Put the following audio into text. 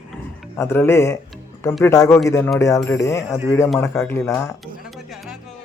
ಅದರಲ್ಲಿ ಕಂಪ್ಲೀಟ್ ಆಗೋಗಿದೆ ನೋಡಿ ಆಲ್ರೆಡಿ. ಅದು ವೀಡಿಯೋ ಮಾಡೋಕ್ಕಾಗಲಿಲ್ಲ.